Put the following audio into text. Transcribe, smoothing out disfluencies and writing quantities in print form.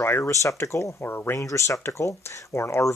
Dryer receptacle or a range receptacle or an